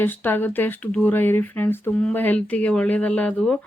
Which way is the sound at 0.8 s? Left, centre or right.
Left.